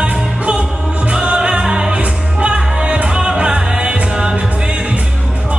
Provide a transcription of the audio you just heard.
Cool or ice, white or rice, I'll be with you.